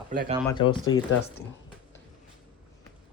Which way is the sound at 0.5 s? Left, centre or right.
Centre.